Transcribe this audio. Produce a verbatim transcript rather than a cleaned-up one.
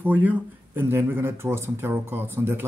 For you, and then we're gonna draw some tarot cards on that.